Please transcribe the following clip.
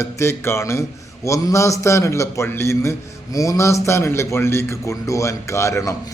സ്ഥലത്തേക്കാണ് ഒന്നാം സ്ഥാനമുള്ള പള്ളിയിൽ നിന്ന് മൂന്നാം സ്ഥാനമുള്ള പള്ളിക്ക് കൊണ്ടുപോകാൻ കാരണം.